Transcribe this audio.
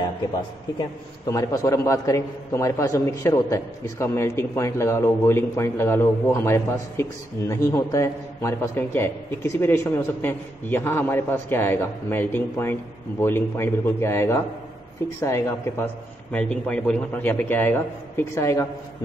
आपके पास, ठीक है। तो हमारे पास और हम बात करें तो हमारे पास जो मिक्सचर होता है इसका मेल्टिंग पॉइंट लगा लो, बॉइलिंग पॉइंट लगा लो, वो हमारे पास फिक्स नहीं होता है। हमारे पास क्या है, ये किसी भी रेशियो में हो सकते हैं। यहाँ हमारे पास क्या आएगा, melting point boiling point बिल्कुल क्या आएगा, फिक्स आएगा आपके पास। Melting point boiling point यहाँ पे क्या आएगा, फिक्स आएगा।